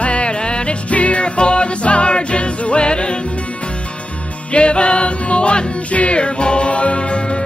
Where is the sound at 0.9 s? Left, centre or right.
Left.